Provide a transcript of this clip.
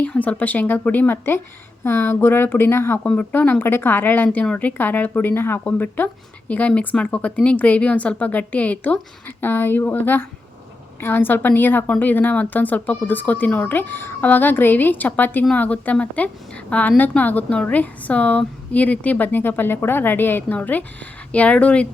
ಒಂದು ಸ್ವಲ್ಪ ಶೇಂಗಾದ ಪುಡಿ ಮತ್ತು ಗುರಳ್ಳು ಪುಡಿನ ಹಾಕೊಂಡ್ಬಿಟ್ಟು, ನಮ್ಮ ಕಡೆ ಖಾರಾಳ ಅಂತೀವಿ ನೋಡಿರಿ, ಖಾರಾಳ ಪುಡಿನ ಹಾಕೊಂಡ್ಬಿಟ್ಟು ಈಗ ಮಿಕ್ಸ್ ಮಾಡ್ಕೊಕತ್ತೀನಿ. ಗ್ರೇವಿ ಒಂದು ಸ್ವಲ್ಪ ಗಟ್ಟಿ ಆಯಿತು. ಇವಾಗ ಒಂದು ಸ್ವಲ್ಪ ನೀರು ಹಾಕ್ಕೊಂಡು ಇದನ್ನು ಮತ್ತೊಂದು ಸ್ವಲ್ಪ ಕುದಿಸ್ಕೊತೀನಿ ನೋಡಿರಿ. ಅವಾಗ ಗ್ರೇವಿ ಚಪಾತಿಗೂ ಆಗುತ್ತೆ ಮತ್ತು ಅನ್ನಕ್ಕೂ ಆಗುತ್ತೆ ನೋಡಿರಿ. ಸೊ ಈ ರೀತಿ ಬದ್ನೆಕಾಯಿ ಪಲ್ಯ ಕೂಡ ರೆಡಿ ಆಯ್ತು ನೋಡಿರಿ. ಎರಡು ರೀತಿ.